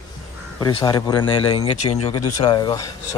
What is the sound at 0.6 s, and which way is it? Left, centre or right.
Speech, centre.